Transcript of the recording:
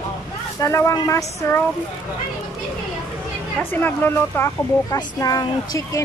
Dalawang mushroom. Kasi magluluto ako bukas ng chicken.